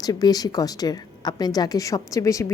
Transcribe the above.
বেশি কষ্টের। আপনি যাকে সবচেয়ে বেশি।